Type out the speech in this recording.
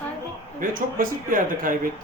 Ve çok basit bir yerde kaybetti.